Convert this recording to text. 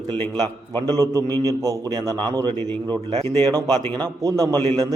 இல்லைங்களா, வண்டலூர் டு மீஞ்சூர் போகக்கூடிய அந்த 400 அடி ரிங் ரோட்டில் இந்த இடம் பார்த்தீங்கன்னா பூந்தமல்லியிலேருந்து